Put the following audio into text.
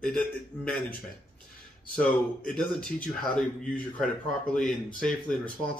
Management. So it doesn't teach you how to use your credit properly and safely and responsibly.